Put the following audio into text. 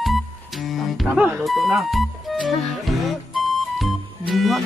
Tama, luto na.